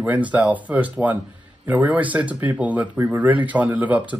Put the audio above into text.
Wednesday, our first one. You know, we always said to people that we were really trying to live up to